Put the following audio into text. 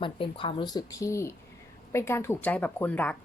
มันเป็นความรู้สึกที่ เป็นการถูกใจแบบคนรัก